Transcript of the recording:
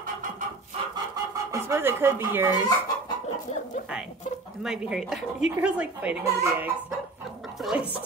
I suppose it could be yours. Hi. It might be hers. Are you girls like fighting over the eggs? They're like